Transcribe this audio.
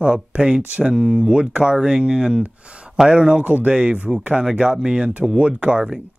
paints and wood carving. And I had an Uncle Dave who kind of got me into wood carving.